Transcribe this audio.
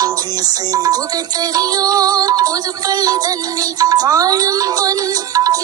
வீசி. புகழ்பெரியோர் புதுப்பள்ளி தன்னில் வாழும் பொன்.